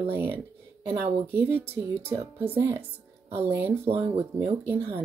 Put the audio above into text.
Land, and I will give it to you to possess, a land flowing with milk and honey.